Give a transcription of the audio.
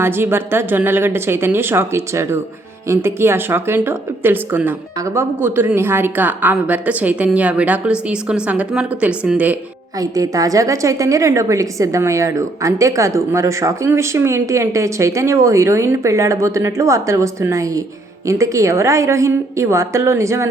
మాజీ భర్త జొన్నలగడ్డ చైతన్య షాక్ ఇచ్చాడు. ఇంతకీ ఆ షాక్ ఏంటో తెలుసుకుందాం. నాగబాబు కూతురు నిహారిక, ఆమె భర్త చైతన్య విడాకులు తీసుకున్న సంగతి మనకు తెలిసిందే. అయితే తాజాగా చైతన్య రెండో పెళ్లికి సిద్ధమయ్యాడు. అంతేకాదు, మరో షాకింగ్ విషయం ఏంటి అంటే చైతన్య ఓ హీరోయిన్ పెళ్లాడబోతున్నట్లు వార్తలు వస్తున్నాయి. ఇంతకీ ఎవరా హీరోయిన్? ఈ వార్తల్లో నిజం?